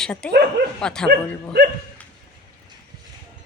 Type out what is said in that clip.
সাথে কথা বলবো।